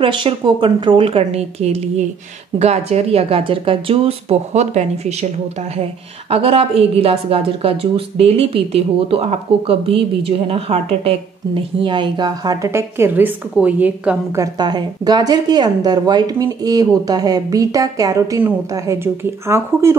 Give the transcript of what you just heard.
Pressure को control करने के लिए गाजर या गाजर का जूस बहुत बेनिफिशियल होता है। अगर आप एक गिलास गाजर का जूस डेली पीते हो तो आपको कभी भी जो है ना हार्ट अटैक नहीं आएगा। हार्ट अटैक के रिस्क को ये कम करता है। गाजर के अंदर विटामिन ए होता है, बीटा कैरोटीन होता है, जो कि आंखों की